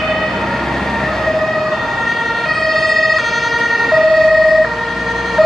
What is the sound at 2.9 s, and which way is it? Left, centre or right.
Emergency vehicle, centre.